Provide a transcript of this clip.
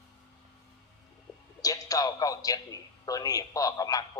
7997 นี่ ตัวนี้พ่อก็มัก